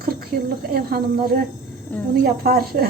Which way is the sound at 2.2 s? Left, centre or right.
Right.